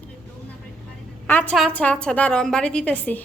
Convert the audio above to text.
আচ্ছা আচ্ছা আচ্ছা, দাঁড়াও আমি বাড়ি দিতেছি।